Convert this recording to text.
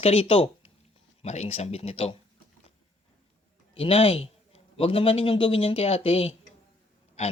Ka rito! Mariing sambit nito. Inay, wag naman ninyong gawin yan kay ate.